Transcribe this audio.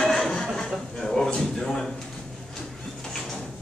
Yeah, what was he doing?